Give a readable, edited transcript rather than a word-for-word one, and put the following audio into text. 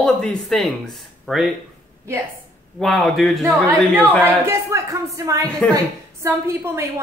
All of these things, right? Yes. Wow, dude, you're gonna leave me with that. I guess what comes to mind is like some people may want.